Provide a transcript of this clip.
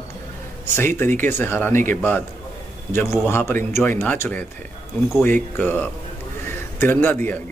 सही तरीके से हराने के बाद जब वो वहाँ पर एंजॉय नाच रहे थे, उनको एक तिरंगा दिया।